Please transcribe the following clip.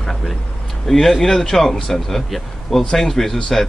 Crap, really. You know the Charlton Centre? Yeah. Well, Sainsbury's has said